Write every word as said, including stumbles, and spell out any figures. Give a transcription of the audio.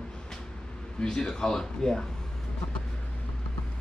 You see the color. Yeah.